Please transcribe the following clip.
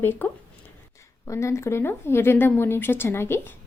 ಒಂದೊಂದು ಕಡೆಯೂ 2ರಿಂದ 3 ನಿಮಿಷ ಚೆನ್ನಾಗಿ.